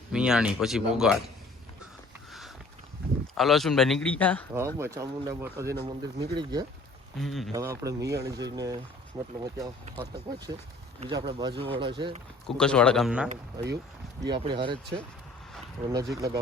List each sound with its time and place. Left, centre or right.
0.1 s speech: centre
3.3 s speech: centre
4.5 s speech: centre
7.2 s speech: centre
7.5 s speech: centre
12.5 s speech: centre
13.2 s speech: right
14.2 s speech: centre
15.9 s speech: centre